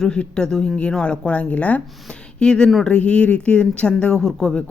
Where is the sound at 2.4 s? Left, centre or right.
Centre.